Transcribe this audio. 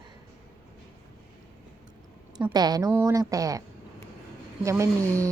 ตั้งแต่นู้นตั้งแต่ ยังไม่มี